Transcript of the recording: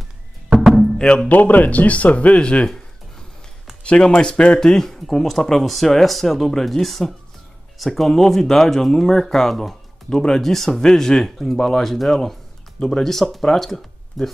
É a dobradiça VG. Chega mais perto aí, vou mostrar pra você, ó, essa é a dobradiça. Isso aqui é uma novidade, ó, no mercado, ó. Dobradiça VG, a embalagem dela, ó. Dobradiça prática de